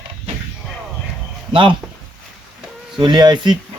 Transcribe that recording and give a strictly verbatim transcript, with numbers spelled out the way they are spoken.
নাম চলে আইছি।